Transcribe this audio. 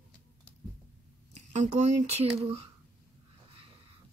I'm going to